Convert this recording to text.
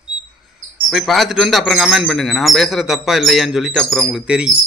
போய் பார்த்துட்டு வந்து அப்புறம் கமெண்ட் பண்ணுங்க, நான் பேசுகிற தப்பா இல்லையான்னு சொல்லிட்டு அப்புறம் உங்களுக்கு தெரியும்.